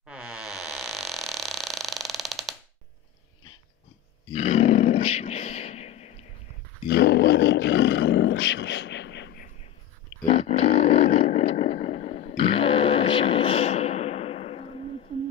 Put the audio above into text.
يوسف يا ولد يا يوسف، انت يا ولد يوسف.